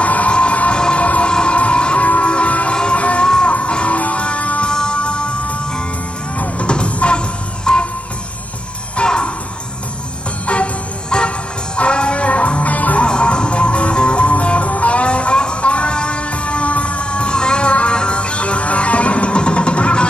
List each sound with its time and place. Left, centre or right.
0.0 s music: left
1.0 s music: left
2.7 s music: left
3.0 s music: left
3.3 s music: centre
3.5 s music: left
4.6 s music: left
6.3 s music: left
6.7 s music: left
8.9 s music: left
10.4 s music: left
13.0 s music: left